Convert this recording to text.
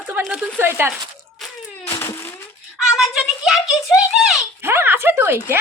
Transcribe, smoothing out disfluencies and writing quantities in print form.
তোমার নতুন সোয়েটার। আমার জন্য কি আর কিছুই নেই? হ্যাঁ আছে তো, এইটা।